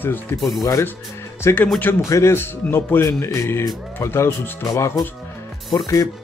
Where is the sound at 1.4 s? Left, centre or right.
Left.